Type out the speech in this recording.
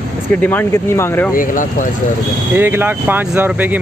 इसकी डिमांड कितनी मांग रहे हो? 1,05,000 रुपये। 1,05,000 रुपये की।